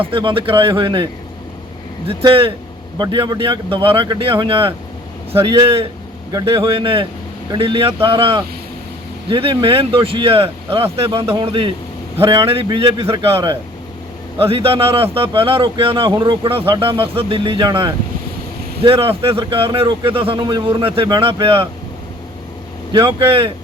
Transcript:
رستے بند کرائے ہوئے نیں، جتھے وڈیاں وڈیاں دیواراں کڈھیاں ہوئیاں، سریے گڈے ہوئے نیں، کنڈیلیاں تاراں، جیہدی مین دوشی ہے رستے بند ہون دی ہریانے دی بی جے پی سرکار ہے۔ اسیں تاں نہ رستہ پہلاں روکیا، نہ ہن روکنا۔ ساڈا مقصد دلی جانا ہے۔ جے رستے سرکار نے روکے تاں سانوں مجبوراً ایتھے بہنا پیا، کیونکہ۔